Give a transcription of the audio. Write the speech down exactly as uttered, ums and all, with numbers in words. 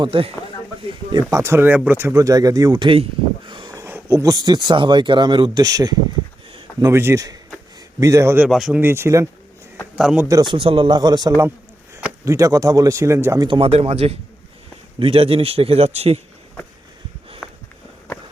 মতে এই পাথরের এবড়ো থেবড়ো জায়গা দিয়ে উঠেই উপস্থিত সাহাবাই কেরামের উদ্দেশ্যে নবীজির বিদায় হজের ভাষণ দিয়েছিলেন। তার মধ্যে রসুল সাল্লাহ সাল্লাম দুইটা কথা বলেছিলেন যে আমি তোমাদের মাঝে দুইটা জিনিস রেখে যাচ্ছি।